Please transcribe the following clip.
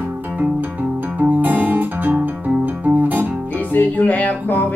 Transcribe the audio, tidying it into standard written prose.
He said you'll have coffee.